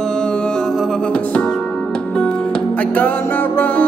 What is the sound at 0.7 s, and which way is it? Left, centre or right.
Music, centre.